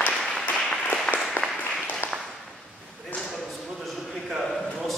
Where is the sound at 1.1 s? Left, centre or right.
Centre.